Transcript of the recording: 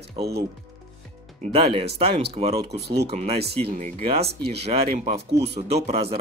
лук. Далее ставим сковородку с луком на сильный газ и жарим по вкусу до прозрачности.